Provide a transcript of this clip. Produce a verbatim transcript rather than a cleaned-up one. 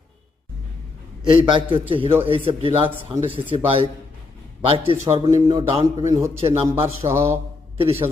এই বাইকটি হচ্ছে Hero H F Deluxe hundred C C bike. বাইকটির সর্বনিম্ন ডাউন পেমেন্ট হচ্ছে নাম্বার সহ তিরিশ হাজার।